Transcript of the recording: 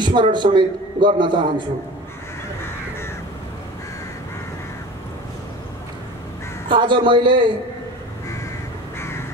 स्मरण समेत गर्न चाहन्छु। आज मैले।